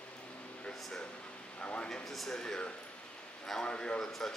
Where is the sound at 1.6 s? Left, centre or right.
Left.